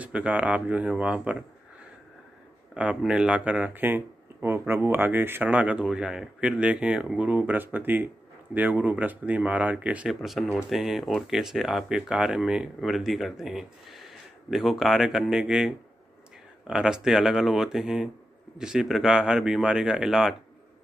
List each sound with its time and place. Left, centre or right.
0.0 s speech: centre
2.7 s speech: centre
5.5 s speech: centre
10.0 s speech: centre